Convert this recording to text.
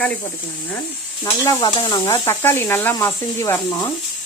தக்காளி போட்டுக்கலாங்க. நல்லா வதங்கணுங்க. தக்காளி நல்லா மசிஞ்சு வரணும்.